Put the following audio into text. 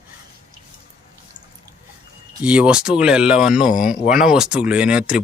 ಈ ವಸ್ತುಗಳೆಲ್ಲವನ್ನು ಒಣ ವಸ್ತುಗಳು ಏನೇ.